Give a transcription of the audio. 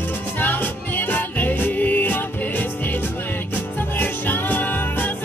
Snart med løya.